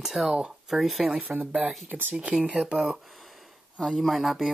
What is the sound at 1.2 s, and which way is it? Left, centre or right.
Speech, right.